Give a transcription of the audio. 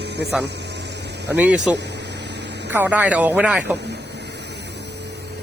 นิสสัน อันนี้อีซู เข้าได้แต่ออกไม่ได้ครับ